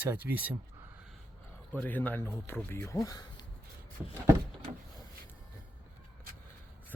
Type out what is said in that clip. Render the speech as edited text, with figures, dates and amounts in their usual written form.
58 оригінального пробігу.